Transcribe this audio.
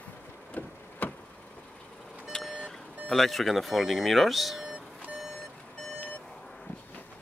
Electric and folding mirrors.